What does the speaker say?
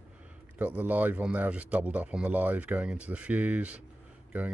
Got the live on there, I've just doubled up on the live going into the fuse, going